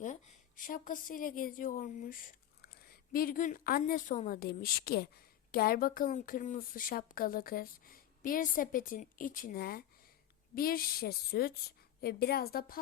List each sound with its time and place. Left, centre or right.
0.0 s a woman's voice: left